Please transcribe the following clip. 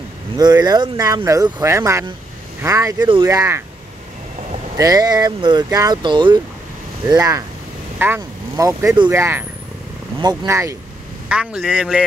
Người lớn nam nữ khỏe mạnh, hai cái đùi gà. Trẻ em người cao tuổi là ăn một cái đùi gà một ngày, ăn liền liền.